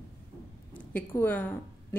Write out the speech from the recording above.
ఎక్కువ.